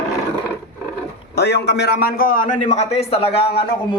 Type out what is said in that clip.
O yung cameraman ko, ano, hindi makatiis talagang ano,